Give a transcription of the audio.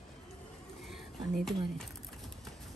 ཨ་ནི་དེ་མ་རེད།